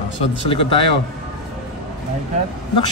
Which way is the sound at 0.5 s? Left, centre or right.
Centre.